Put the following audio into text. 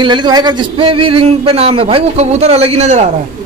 ललित भाई का जिसपे भी रिंग पे नाम है भाई, वो कबूतर अलग ही नजर आ रहा है।